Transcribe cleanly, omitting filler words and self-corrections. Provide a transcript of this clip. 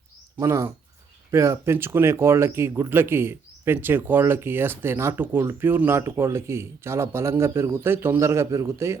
మన పెంచుకునే కోళ్ళకి, గుడ్లకి పెంచే కోళ్ళకి వేస్తే నాటుకోళ్ళు, ప్యూర్ నాటుకోళ్ళకి చాలా బలంగా పెరుగుతాయి, తొందరగా పెరుగుతాయి.